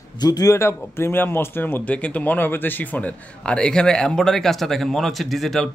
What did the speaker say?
যদিও এটা প্রিমিয়াম মসলিনের মধ্যে, কিন্তু মনে হবে যে শিফনের। আর এখানে এমব্রয়ডারি কাজটা দেখেন, মনে হচ্ছে ডিজিটাল।